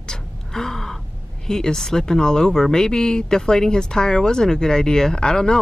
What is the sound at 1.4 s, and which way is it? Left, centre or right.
Speech, centre.